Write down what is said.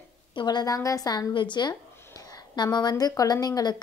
இவ்வளோதாங்க சாண்ட்விட்சு. நம்ம வந்து குழந்தைங்களுக்கு.